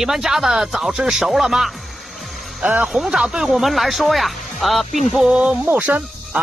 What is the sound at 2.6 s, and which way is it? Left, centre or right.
Speech, centre.